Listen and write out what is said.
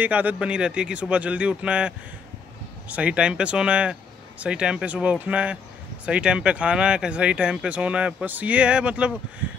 एक आदत बनी रहती है कि सुबह जल्दी उठना है, सही टाइम पे सोना है, सही टाइम पे सुबह उठना है, सही टाइम पे खाना है, सही टाइम पे सोना है। बस ये है, मतलब।